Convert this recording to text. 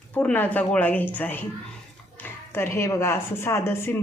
पुरणाचा गोळा घ्यायचा आहे. तर हे बघा, असं साधं.